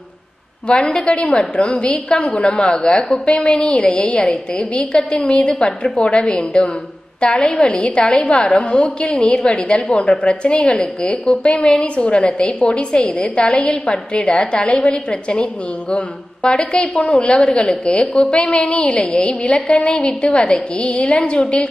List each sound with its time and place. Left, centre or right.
0.7 s a woman's voice: centre
11.5 s a woman's voice: centre
11.8 s a woman's voice: left
16.4 s a woman's voice: centre